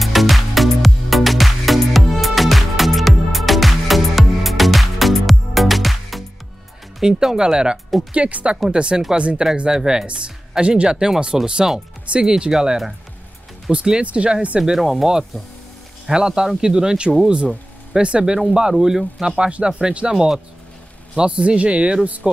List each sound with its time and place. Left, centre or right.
0.0 s music: centre
7.0 s speech: centre
8.1 s speech: right
8.7 s speech: right
9.7 s speech: centre
14.0 s speech: right
14.6 s speech: centre
16.1 s speech: centre
18.2 s speech: centre
19.2 s speech: right